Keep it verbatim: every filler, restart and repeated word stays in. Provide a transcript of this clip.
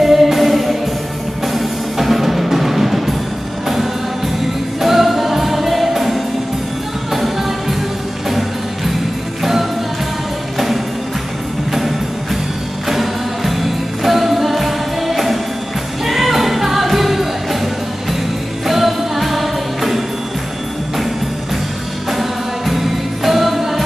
I need somebody, somebody like you. Everybody needs somebody. I need somebody. How about you? Everybody needs somebody. I need somebody.